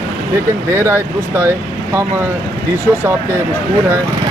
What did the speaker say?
लेकिन देर आए दुरुस्त आए, हम DCO साहब के मशकूर हैं।